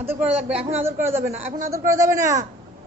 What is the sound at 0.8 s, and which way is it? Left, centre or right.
A woman's voice, centre.